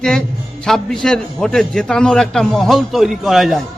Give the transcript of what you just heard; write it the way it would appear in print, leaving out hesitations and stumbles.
26-এর ভোটে জেতানোর একটা মহল তৈরি করা যায়।